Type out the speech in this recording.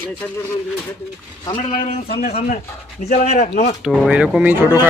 সামনে লাগাবে, সামনে সামনে নিচে লাগাই রাখ, নামা। তো এরকমই ছোটোখাটো।